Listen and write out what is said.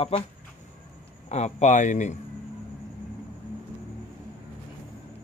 Apa ini?